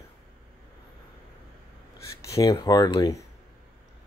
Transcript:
Just can't hardly.